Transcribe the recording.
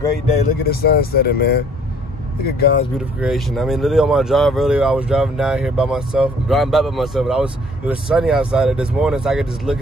Great day. Look at the sun setting, man. Look at God's beautiful creation. I mean, literally on my drive earlier, I was driving down here by myself. I'm driving back by myself, but it was sunny outside this morning, so I could just look.